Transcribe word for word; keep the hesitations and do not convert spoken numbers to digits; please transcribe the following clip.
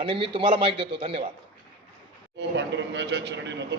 आणि मी तुम्हाला माईक देतो. धन्यवाद. पांडुरंगाच्या चरणी.